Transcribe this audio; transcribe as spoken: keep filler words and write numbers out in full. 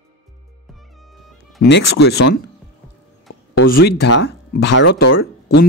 Next question, Ayodhya ভাৰতৰ কোন?